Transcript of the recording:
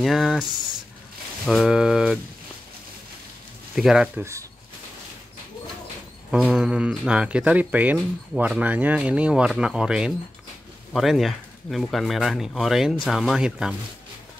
300. Nah, kita repaint warnanya ini warna oranye. Oranye ya, ini bukan merah nih, oranye sama hitam.